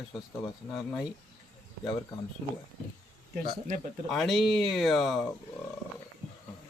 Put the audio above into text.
स्वस्त बसणार नाही, यावर काम सुरू आहे. नाही, पत्र आणि.